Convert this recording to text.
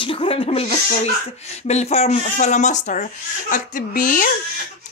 كنا بنعمل بسكويت بالفلاماستر. اكتب B.